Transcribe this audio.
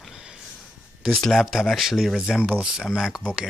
This laptop actually resembles a MacBook.